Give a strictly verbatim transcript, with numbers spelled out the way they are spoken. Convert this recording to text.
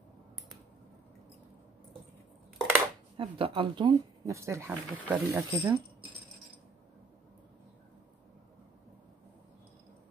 هبدأ ألضم نفس الحبة بطريقة كده.